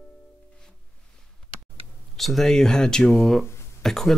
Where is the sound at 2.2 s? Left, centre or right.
Centre.